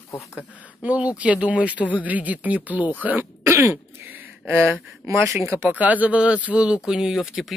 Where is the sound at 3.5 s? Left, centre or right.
Right.